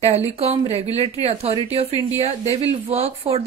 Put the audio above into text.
Telecom Regulatory Authority of India, they will work for